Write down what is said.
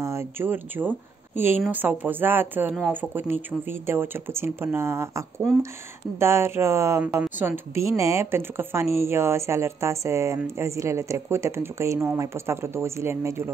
Giurgiu. Ei nu s-au pozat, nu au făcut niciun video, cel puțin până acum, dar sunt bine pentru că fanii se alertase zilele trecute, pentru că ei nu au mai postat vreo 2 zile în mediul